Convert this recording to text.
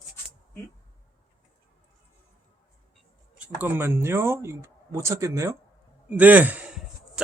응? 잠깐만요. 이거 못 찾겠네요. 네.